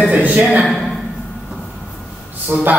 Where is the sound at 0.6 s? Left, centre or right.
Centre.